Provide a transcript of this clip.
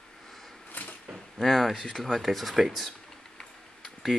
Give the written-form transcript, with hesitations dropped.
Ja, i sidste har jeg Data Spades. De